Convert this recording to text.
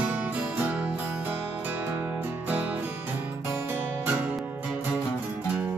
(no speech)